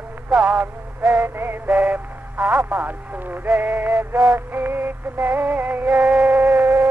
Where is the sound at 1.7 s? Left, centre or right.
Centre.